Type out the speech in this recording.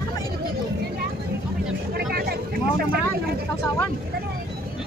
Wow naman, yung sausawan.